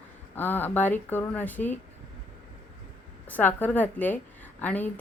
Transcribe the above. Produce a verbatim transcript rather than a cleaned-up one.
बारीक करून अशी साखर घातली आहे आणि.